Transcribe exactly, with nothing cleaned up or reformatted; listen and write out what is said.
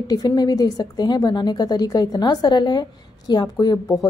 Tiffin में भी दे सकते हैं। बनाने का तरीका इतना सरल है कि आपको ये बहुत।